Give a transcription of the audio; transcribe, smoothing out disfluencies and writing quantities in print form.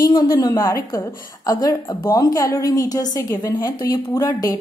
On the numerical, अगर bomb calorimeter से given है तो ये पूरा डेटा।